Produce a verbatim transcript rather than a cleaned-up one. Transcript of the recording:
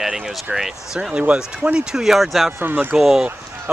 Netting, it was great. Certainly was. twenty-two yards out from the goal.